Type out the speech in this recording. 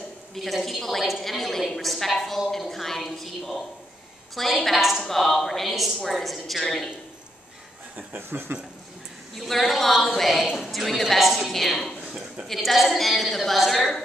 Because people like to emulate respectful and kind people. Playing basketball or any sport is a journey. You learn along the way, doing the best you can. It doesn't end at the buzzer.